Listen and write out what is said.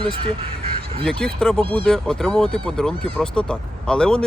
В яких треба буде отримувати подарунки просто так. Але вони